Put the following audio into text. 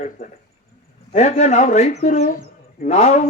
ಹೇಳ್ತಾರೆ. ಯಾಕೆ ನಾವು ರೈತರು ನಾವು.